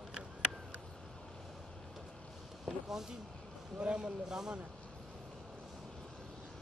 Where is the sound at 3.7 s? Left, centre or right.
Right.